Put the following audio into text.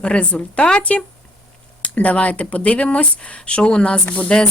Результаті. Давайте подивимось, що у нас буде.